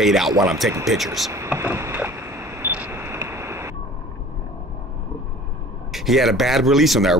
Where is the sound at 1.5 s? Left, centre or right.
Right.